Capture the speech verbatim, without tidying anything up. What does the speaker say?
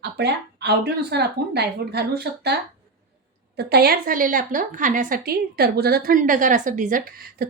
आपल्या आवडीनुसार आपण ड्रायफ्रूट घालू शकता. तर तयार झालेलं आपलं खाण्यासाठी टरबुजाचं थंडगार असं डिझर्ट. तर.